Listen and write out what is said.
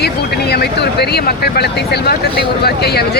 கூட்டணி அமைத்து ஒரு பெரிய மக்கள் பலத்தை, செல்வாக்கத்தை உருவாக்கி ஐயா விஜய்.